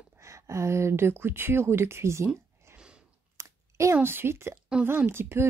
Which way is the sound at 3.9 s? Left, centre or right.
Right.